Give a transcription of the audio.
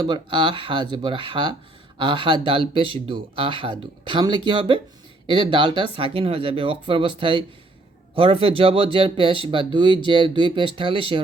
জবর আ, হা জবর হা, আহা দাল পেশ দু, আহাদু। থামলে কি হবে? এদের দালটা সাকিন হয়ে যাবে। ওয়াকফের অবস্থায় হরফে জবর জের পেশ বা দুই জের দুই পেশ থাকলে সে।